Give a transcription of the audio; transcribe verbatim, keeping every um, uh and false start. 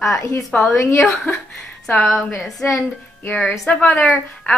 Uh, he's following you. So I'm gonna send your stepfather out.